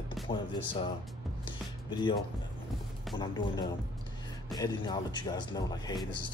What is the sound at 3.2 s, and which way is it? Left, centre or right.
Speech, centre.